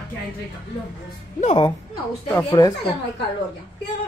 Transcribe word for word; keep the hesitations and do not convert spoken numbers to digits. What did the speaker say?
Aquí adentro hay calor, vos. No, No, usted está fresco. viene, Ya no hay calor ya. Pero